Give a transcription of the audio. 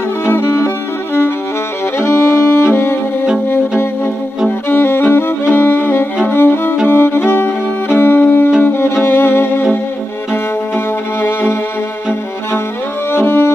(no speech)